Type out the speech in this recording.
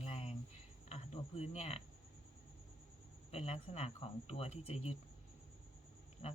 แรง ตัวพื้นเนี่ย เป็นลักษณะของตัวที่จะยึด